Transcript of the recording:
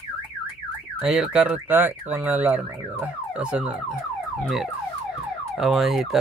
Ahí el carro está con la alarma, ¿verdad? Está sonando. Mira. Vamos a digitar.